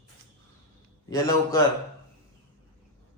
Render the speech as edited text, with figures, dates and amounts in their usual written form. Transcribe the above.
ये लवकर.